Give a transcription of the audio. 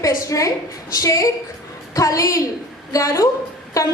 President Sheikh Khaleel గారు. Come.